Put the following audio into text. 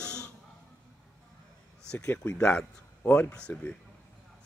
Você quer cuidado? Ore para você ver.